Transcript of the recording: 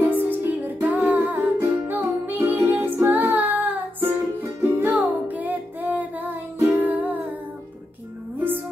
Eso es libertad. No mires más lo que te daña, porque no es.